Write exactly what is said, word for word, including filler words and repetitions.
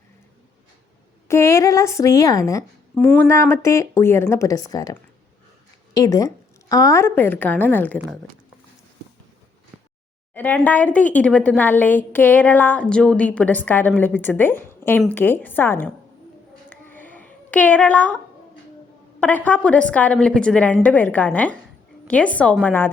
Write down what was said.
കേരള ശ്രീയാണ് മൂന്നാമത്തെ ഉയർന്ന പുരസ്കാരം. ഇത് ആറ് പേർക്കാണ് നൽകുന്നത്. രണ്ടായിരത്തി ഇരുപത്തിനാലിലെ കേരള ജ്യോതി പുരസ്കാരം ലഭിച്ചത് എം കെ സാനു. കേരള പ്രഭ പുരസ്കാരം ലഭിച്ചത് രണ്ട് പേർക്കാണ്, എസ് സോമനാഥൻ.